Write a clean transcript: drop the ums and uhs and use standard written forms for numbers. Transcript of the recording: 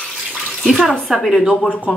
Vi farò sapere dopo il